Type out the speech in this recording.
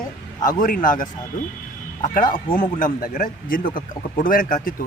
అఘోరి నాగసాధు అక్కడ హోమగుండం దగ్గర జంతు ఒక పొడవైన కత్తితో.